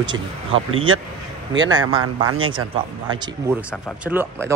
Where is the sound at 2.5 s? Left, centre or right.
Centre.